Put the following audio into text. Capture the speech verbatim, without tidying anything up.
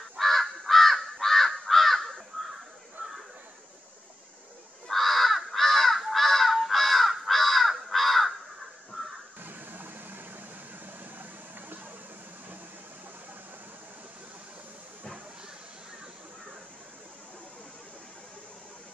(no speech)